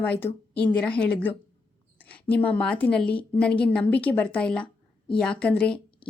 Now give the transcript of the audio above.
ಆಯಿತು, ಇಂದಿರಾ ಹೇಳಿದ್ಲು. ನಿಮ್ಮ ಮಾತಿನಲ್ಲಿ ನನಗೆ ನಂಬಿಕೆ ಬರ್ತಾ ಇಲ್ಲ. ಯಾಕಂದರೆ.